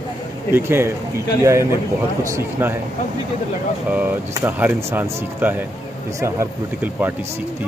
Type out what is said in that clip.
देखें, पीटीआई ने बहुत कुछ सीखना है, जिस तरह हर इंसान सीखता है, जिस तरह हर पॉलिटिकल पार्टी सीखती।